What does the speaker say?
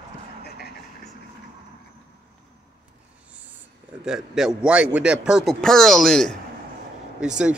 That white with that purple pearl in it. You see?